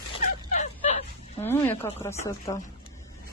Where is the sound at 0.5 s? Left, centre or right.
Left.